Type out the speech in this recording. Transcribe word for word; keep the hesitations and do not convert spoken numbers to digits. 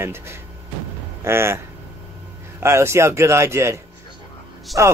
Uh. Alright, let's see how good I did. Oh.